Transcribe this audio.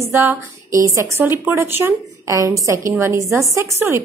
Is the asexual reproduction and second one is the sexual.